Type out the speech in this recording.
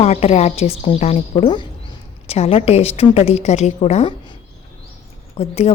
Water add చేసుకుంటాను ఇప్పుడు. చాలా టేస్ట్ ఉంటుంది ఈ కర్రీ కూడా. కొద్దిగా.